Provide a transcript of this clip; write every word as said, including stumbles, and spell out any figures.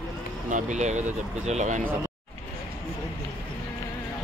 ना भी लगेगा तो जब भी चलो लगाने।